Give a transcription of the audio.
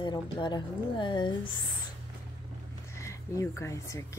Little Blood-A-Hulas. You guys are